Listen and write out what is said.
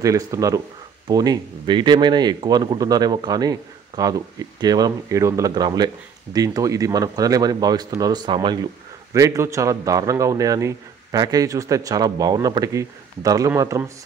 తేలిస్తున్నారు. పోనీ వెయిట్ ఏమైనా ఎక్కువ అనుకుంటున్నారేమో కానీ కాదు, కేవలం 700 గ్రాములే. దీంతో ఇది మనం కొనలేమని భావిస్తున్నారు సామాన్యులు. రేట్లు చాలా దారుణంగా ఉన్నాయని, ప్యాకేజీ చూస్తే చాలా బాగున్నప్పటికీ ధరలు మాత్రం.